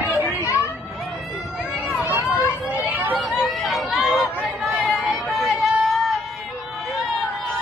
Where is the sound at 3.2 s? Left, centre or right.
Centre.